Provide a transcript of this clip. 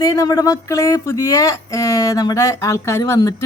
നമ്മുടെ മക്കള് പുതിയ നമ്മുടെ ആൾക്കാർ വന്നിട്ട്.